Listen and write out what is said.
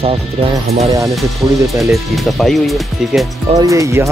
साफ़ सुथरा है। हमारे आने से थोड़ी देर पहले इसकी सफाई हुई है, ठीक है। और ये यहाँ।